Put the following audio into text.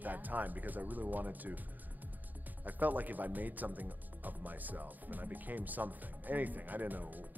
That time, because I really wanted to, I felt like if I made something of myself and I became something, anything, I didn't know.